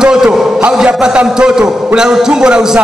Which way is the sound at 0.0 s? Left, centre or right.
Centre.